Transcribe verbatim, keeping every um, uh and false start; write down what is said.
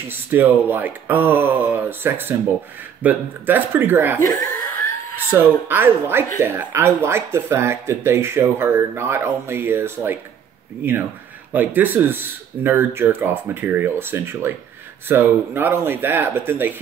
She's still like, oh, sex symbol. But that's pretty graphic. So I like that. I like the fact that they show her not only as like, you know, like this is nerd jerk off material essentially. So not only that, but then they